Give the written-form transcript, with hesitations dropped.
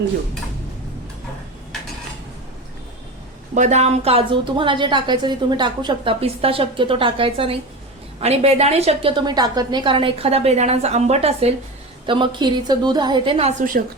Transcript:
घेऊ. बदाम, काजू तुम्हाला जे टाकायचं ते तुम्ही टाकू शकता. पिस्ता शक्यतो टाकायचा नाही आणि बेदाणे शक्यतो मी टाकत नाही, कारण एखादा बेदाणाचा आंबट असेल तर मग खिरीचं दूध आहे ते नासू शकतं.